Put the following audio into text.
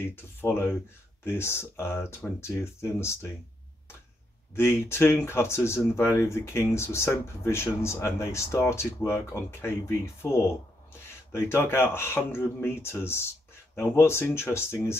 To follow this 20th dynasty. The tomb cutters in the Valley of the Kings were sent provisions and they started work on KV4. They dug out 100 meters. Now what's interesting is